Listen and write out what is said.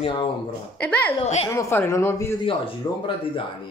Mia ombra. È bello, Potremmo fare nel nuovo video di oggi l'ombra di Dani.